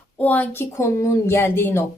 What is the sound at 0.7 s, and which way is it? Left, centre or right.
Speech, left.